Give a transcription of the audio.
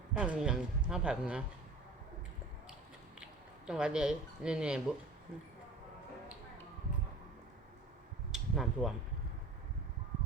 ทางอิหยังทางภาคเหนือ จังหวัดใดแน่ๆ บุ น้ำท่วม